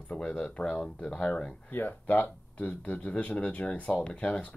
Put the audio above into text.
The way that Brown did hiring. Yeah. That the Division of Engineering Solid Mechanics.